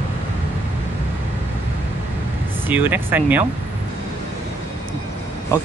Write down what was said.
See you next time, meow.